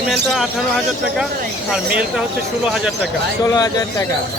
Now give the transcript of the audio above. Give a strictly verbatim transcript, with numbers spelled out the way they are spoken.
ফিমেলটা আঠারো হাজার টাকা আর মেলটা হচ্ছে ষোলো হাজার টাকা। ষোলো হাজার টাকা।